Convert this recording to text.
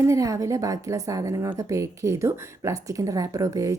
ഇന്ന് രാവിലെ ബാക്കിയുള്ള സാധനങ്ങളൊക്കെ പാക്ക് ചെയ്തു. പ്ലാസ്റ്റിക്കിന്റെ റാപ്പർ ഉപയോഗിച്ച്.